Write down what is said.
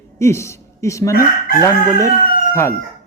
ইস, ইস মানে লাঙ্গলের ফাল।